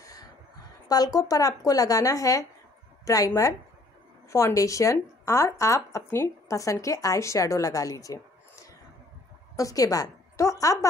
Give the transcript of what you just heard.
पलकों पर आपको लगाना है प्राइमर, फाउंडेशन और आप अपनी पसंद के आई शेडो लगा लीजिए। उसके बाद तो अब।